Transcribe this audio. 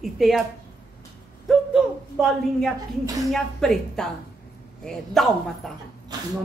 E tem tudo bolinha, pintinha preta. É dálmata. O nome.